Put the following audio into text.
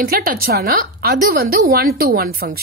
Touch ஆனா அது வந்து 1 to 1 function.